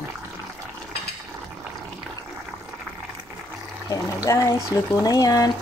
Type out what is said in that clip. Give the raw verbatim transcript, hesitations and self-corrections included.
Ayan na guys, luto na yan.